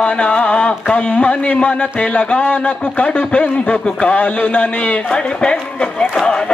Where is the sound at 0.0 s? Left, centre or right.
Left.